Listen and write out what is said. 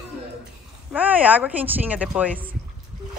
Vai, água quentinha depois.